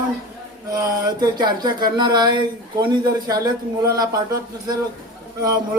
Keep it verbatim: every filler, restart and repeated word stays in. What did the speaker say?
अ, ते चर्चा करणार आहे. कोणी जर शाळेत मुलाला पाठवत नसेल, अ, मुला.